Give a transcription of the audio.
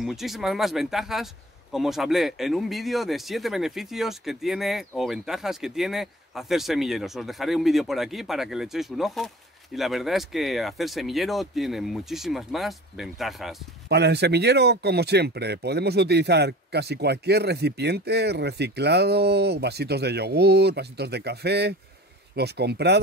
Muchísimas más ventajas, como os hablé en un vídeo de 7 beneficios que tiene o ventajas que tiene hacer semilleros. Os dejaré un vídeo por aquí para que le echéis un ojo y la verdad es que hacer semillero tiene muchísimas más ventajas. Para el semillero, como siempre, podemos utilizar casi cualquier recipiente reciclado, vasitos de yogur, vasitos de café, los comprados.